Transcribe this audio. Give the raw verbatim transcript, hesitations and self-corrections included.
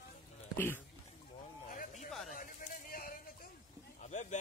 अबे।